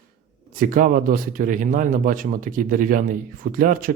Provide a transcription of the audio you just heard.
Цікава, досить оригінальна. Бачимо такий дерев'яний футлярчик.